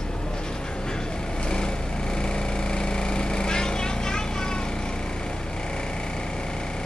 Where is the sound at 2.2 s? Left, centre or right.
Left.